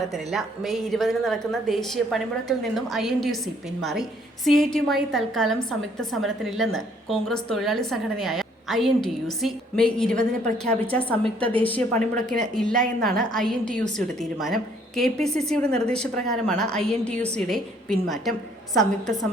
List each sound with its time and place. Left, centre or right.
0.1 s a woman's voice: centre